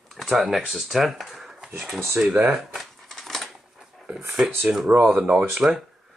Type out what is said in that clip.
Take the Nexus 10, as you can see there, it fits in rather nicely.